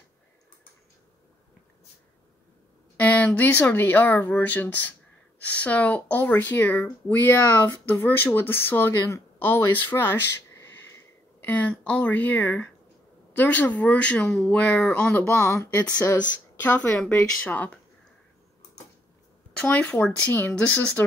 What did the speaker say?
And these are the other versions. So over here, we have the version with the slogan, Always Fresh. And over here, there's a version where on the bottom it says Cafe and Bakeshop. 2014, this is the